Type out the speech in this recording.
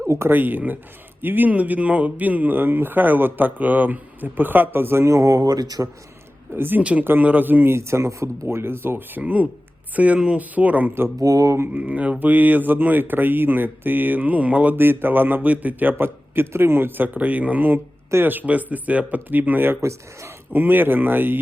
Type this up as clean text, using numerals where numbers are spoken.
України. І він, Михайло, так пихато за нього говорить, що Зінченко не розуміється на футболі зовсім. Ну, це, ну, сором, бо ви з одної країни, ти, ну, молодий, талановитий, тебе підтримує ця країна. Ну, теж вести себе потрібно якось умеренно.